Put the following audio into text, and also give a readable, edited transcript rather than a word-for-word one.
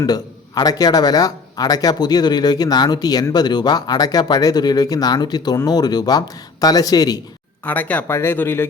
അടയ്ക്കയുടെ വില അടയ്ക്ക പുതിയ കിലോയ്ക്ക് 480 രൂപ, അടയ്ക്ക പഴയ കിലോയ്ക്ക് 490 രൂപ. തലശ്ശേരി അടയ്ക്ക പഴയ കിലോയ്ക്ക്.